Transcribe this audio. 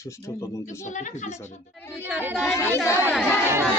সুষ্ঠু তদন্ত সাপেক্ষে বিচারের।